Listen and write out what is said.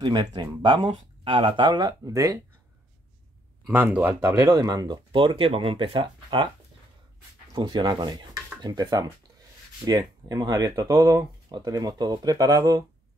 Primer tren. Vamos a la tabla de mando, al tablero de mando, porque vamos a empezar a funcionar con ello. Empezamos. Bien, hemos abierto todo, lo tenemos todo preparado.